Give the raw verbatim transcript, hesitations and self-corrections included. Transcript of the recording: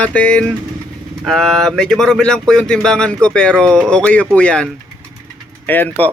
Natin. Ah, medyo marumi lang po yung timbangan ko pero okay po yan. Ayan po.